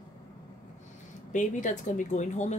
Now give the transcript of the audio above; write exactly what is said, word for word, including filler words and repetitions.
Baby that's gonna be going home.